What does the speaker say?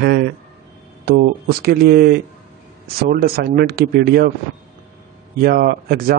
हैं तो उसके लिए सोल्ड असाइनमेंट की PDF या एग्ज़ाम।